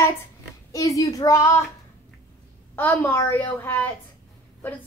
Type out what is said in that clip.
Is you draw a Mario hat, but it's